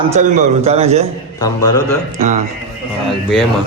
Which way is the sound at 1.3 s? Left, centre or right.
Centre.